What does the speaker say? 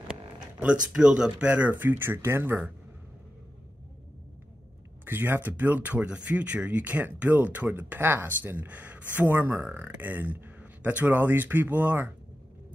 Let's build a better future Denver. Because you have to build toward the future. You can't build toward the past and former. And that's what all these people are.